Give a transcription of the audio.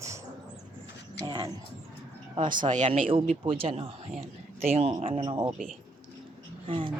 Ayan. Oh, so, ayan. May ubi po dyan. Oh. Ayan. Ito yung ano ng ubi. Ayan.